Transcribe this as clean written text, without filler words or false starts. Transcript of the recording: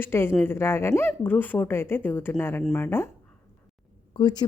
Stage మీదకి రాగానే group photo అయితే దిగుతున్నారనమాట. కూచి.